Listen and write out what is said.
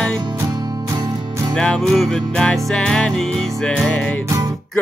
Now move it nice and easy.